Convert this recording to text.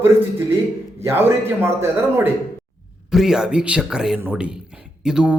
ಪರಿಸ್ಥಿತಿಲಿ ಯಾವ ರೀತಿ ಮಾಡ್ತಾ ಇದ್ದಾರೆ ನೋಡಿ. ಪ್ರಿಯ ವೀಕ್ಷಕರೇ, ನೋಡಿ, ಇದು.